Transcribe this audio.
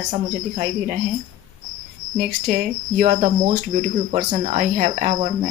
ऐसा मुझे दिखाई दे रहा है। नेक्स्ट है, you are the most beautiful person I have ever met.